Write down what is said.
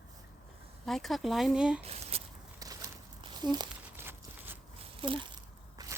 หลายคักหลายเนี่ย พู้นนะ